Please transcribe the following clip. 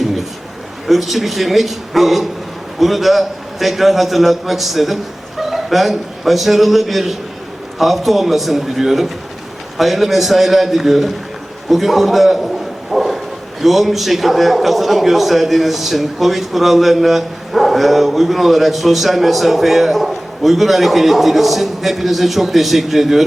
Kimlik. Irkçı bir kimlik değil. Bunu da tekrar hatırlatmak istedim. Ben başarılı bir hafta olmasını diliyorum. Hayırlı mesailer diliyorum. Bugün burada yoğun bir şekilde katılım gösterdiğiniz için, Covid kurallarına uygun olarak sosyal mesafeye uygun hareket ettiğiniz için hepinize çok teşekkür ediyorum.